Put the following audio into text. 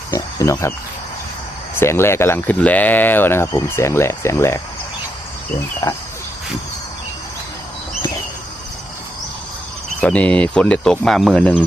เนี่ยพี่น้องครับ แสงแรกกำลังขึ้นแล้วนะครับ ผมแสงแรกแสงแรก ตอนนี้ฝนได้ตกมามือหนึ่ง